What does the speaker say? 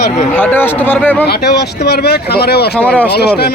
হাটেও আসতে পারবে এবং হাটেও আসতে পারবে, খামারেও খামারেও আসতে পারবে।